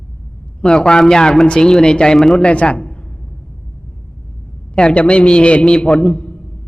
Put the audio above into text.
เมื่อความอยากมันสิงอยู่ในใจมนุษย์และสัตว์ แทบจะไม่มีเหตุมีผล